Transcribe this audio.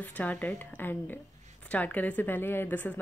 Start it and start करने से पहले this is.